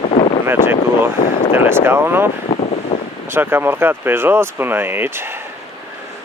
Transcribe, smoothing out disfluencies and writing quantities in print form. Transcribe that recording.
Merge cu telescaunul, așa că am urcat pe jos până aici.